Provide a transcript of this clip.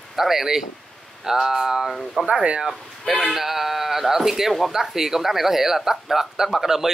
Tắt đèn đi. Công tắc thì bên mình đã thiết kế một công tắc, thì công tắc này có thể là tắt bật cái dummy.